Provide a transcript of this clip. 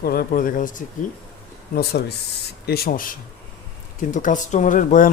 করার পরে দেখা যাচ্ছে কি নো সার্ভিস, এই সমস্যা। কিন্তু কাস্টমারের বয়ান।